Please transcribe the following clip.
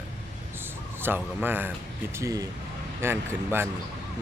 เช้าก็มาพิธีงานขึ้นบ้าน